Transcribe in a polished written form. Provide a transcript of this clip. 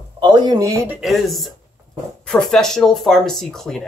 All you need is professional pharmacy Kleenex.